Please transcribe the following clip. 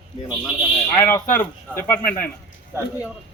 ఆయన వస్తారు, డిపార్ట్మెంట్ ఆయన.